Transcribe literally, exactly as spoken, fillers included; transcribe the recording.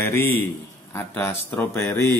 Ada stroberi.